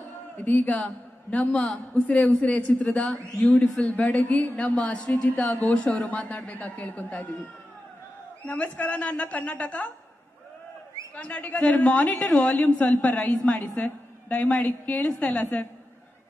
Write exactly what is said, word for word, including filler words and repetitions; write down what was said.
ಇದೀಗ ನಮ್ಮ ಉಸಿರೇ ಉಸಿರೇ ಚಿತ್ರದ ಬ್ಯೂಟಿಫುಲ್ ಬೆಡಗಿ ನಮ್ಮ ಶ್ರೀಜಿತಾ ಘೋಷ್ ಅವರು ಮಾತನಾಡ್ಬೇಕಾಗಿ ಕೇಳ್ಕೊಂತಾ ಇದೀವಿ. ನಮಸ್ಕಾರ ನನ್ನ ಕರ್ನಾಟಕ ಕನ್ನಡಿಗ. Sir, monitor volume ಸ್ವಲ್ಪ ರೈಸ್ ಮಾಡಿ ಸರ್, ದಯಮಾಡಿ, ಕೇಳಿಸ್ತಾ ಇಲ್ಲ ಸರ್.